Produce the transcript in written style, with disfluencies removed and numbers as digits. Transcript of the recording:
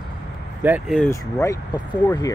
That is right before here.